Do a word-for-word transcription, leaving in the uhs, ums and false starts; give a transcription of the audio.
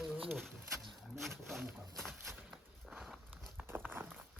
А в мене суха мука.